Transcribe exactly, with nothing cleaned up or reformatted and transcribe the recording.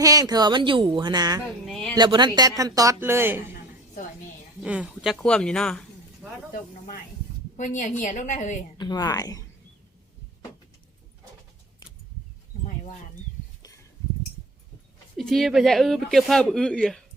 แห้งเถอะมันอยู่หะนะ เบิ่งแน่ แล้วบ่ทันแต๊ดทันตอดเลย สวยแม่ เออจักควมอยู่เนาะ ต้มหน่อไม้เฮ้ยเหี่ยเหี่ยลงได้เฮ้ย วาย หน่อไม้หวาน อีที่ไปใช้เออไปเก็บผ้าอื้ออีก